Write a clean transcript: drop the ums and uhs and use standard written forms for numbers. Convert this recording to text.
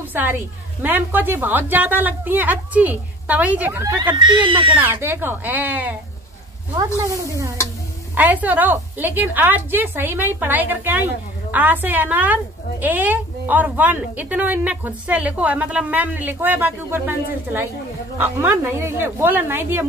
सारी। मैम को जी बहुत ज्यादा लगती है अच्छी, तभी जे घर पे करती है नखरा। देखो ए बहुत नखरे दिखा रही है। ऐसो रहो, लेकिन आज जे सही में ही पढ़ाई करके आई। आ से अनार, ए और 1 इतनो इनने खुद से लिखो है, मतलब मैम ने लिखो है, बाकी ऊपर पेंसिल चलाई। मान नहीं रही, बोला नहीं दिया।